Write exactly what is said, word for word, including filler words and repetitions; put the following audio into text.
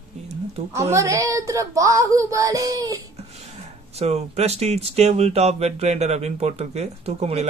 என்ன தூக்கம். Amarendra Baahubali. So Prestige table top wet grinder அப்படின்னு போட்டிருக்கு. தூக்க முடியல.